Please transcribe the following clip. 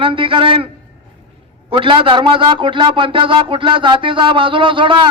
विनंती करेन, कुठल्या धर्माचा, कुठल्या पंथाचा, कुठल्या जातीचा बाजूला सोडा.